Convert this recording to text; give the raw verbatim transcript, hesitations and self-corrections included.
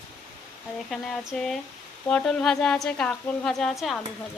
আর এখানে আছে পটল ভাজা আছে, কাঁকরোল ভাজা আছে, আলু ভাজা।